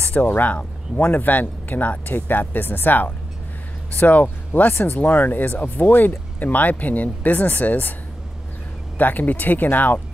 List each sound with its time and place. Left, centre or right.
0.2 s speech: left
8.9 s speech: left